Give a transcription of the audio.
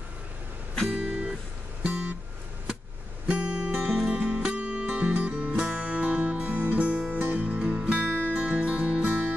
(no speech)